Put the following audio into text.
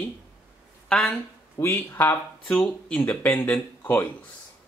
And we have two independent coils.